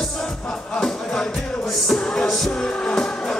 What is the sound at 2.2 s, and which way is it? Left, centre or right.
Music, centre.